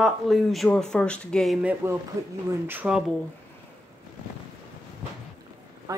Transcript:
Not lose your first game, it will put you in trouble.